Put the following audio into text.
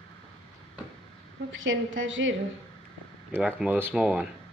O pequeno está giro. You like more the small one?